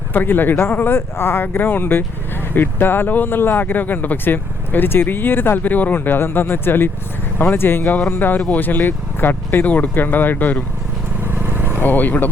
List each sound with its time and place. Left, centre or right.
0.1 s speech: left
11.2 s vehicle: right
11.8 s speech: left